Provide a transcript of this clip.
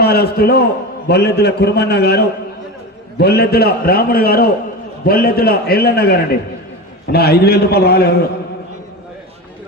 వారస్తులు బొల్లెద్దుల కురుమన్న గారు, బొల్లెద్దుల రాముడు గారు, బొల్లెద్దుల ఎల్లన్న గారండి. అన్న 5,000 రూపాయలు రాలేదు.